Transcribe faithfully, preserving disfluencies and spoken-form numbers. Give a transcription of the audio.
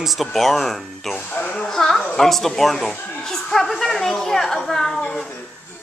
When's the barn though? Huh? When's the barn though? He's probably gonna make it about.